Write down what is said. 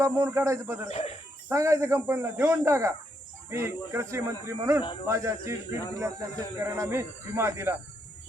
म्हणून काढायचं पत्र, सांगायचं कंपनीला देऊन टाका. मी कृषी मंत्री म्हणून माझ्या बीड जिल्ह्यातल्या शेतकऱ्यांना मी विमा दिला.